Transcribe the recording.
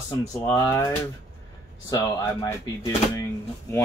Customs Live, so I might be doing one.